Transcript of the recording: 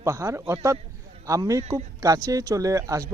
পাহাড়, অর্থাৎ আমি খুব কাছে চলে আসব।